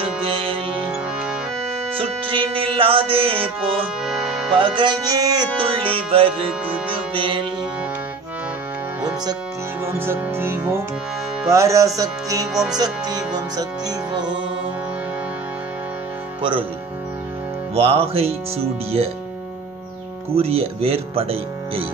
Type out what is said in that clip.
வேல். சுற்றி நில்லாதே போ பகையே துள்ளி வருகுது வேல். ஓம் சக்தி ஓம் சக்தி ஓம் பராசக்தி ஓம் சக்தி ஓம் சக்தி ஓம். பொருள்: வாகை சூடிய கூரிய வேற்படையை.